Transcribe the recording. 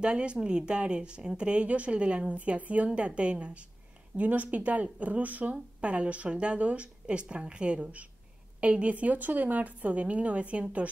Hospitales militares, entre ellos el de la Anunciación de Atenas, y un hospital ruso para los soldados extranjeros. El 18 de marzo de 1900.